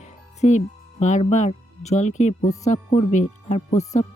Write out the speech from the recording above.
সে বারবার জল খেয়ে প্রস্রাব করবে আর প্রস্রাব।